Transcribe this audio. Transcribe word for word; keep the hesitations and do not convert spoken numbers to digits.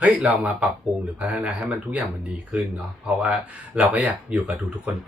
ฮ้ยเรามาปรับปรุงหรือพัฒนาให้มันทุกอย่างมันดีขึ้นเนาะเพราะว่าเราก็อยากอยู่กับทุกๆคน